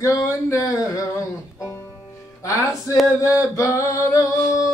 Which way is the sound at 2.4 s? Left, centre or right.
Left.